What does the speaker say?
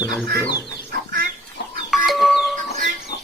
ఇప్పుడు.